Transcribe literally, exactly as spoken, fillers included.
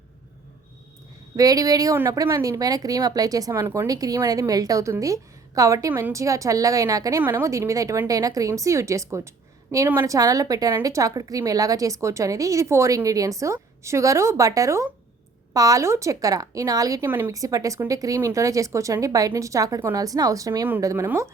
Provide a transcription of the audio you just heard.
వేడి వేడిగా ఉన్నప్పుడే మనం దీనిపైన క్రీమ్ అప్లై చేసామనుకోండి, క్రీమ్ అనేది మెల్ట్ అవుతుంది. కాబట్టి మంచిగా చల్లగా అయినాకనే మనము దీని మీద ఎటువంటి అయినా క్రీమ్స్ యూజ్ చేసుకోవచ్చు. నేను మన ఛానల్లో పెట్టానండి చాక్లెట్ క్రీమ్ ఎలాగా చేసుకోవచ్చు అనేది. ఇది four ingredients: sugar, butter, పాలు, చక్కెర. ఈ నాలుగిటిని మనం మిక్సీ పట్టేసుకుంటే క్రీమ్ ఇంట్లోనే చేసుకోవచ్చు అండి. బయట నుంచి చాక్లెట్ కొనాల్సిన అవసరం ఏమి ఉండదు మనము.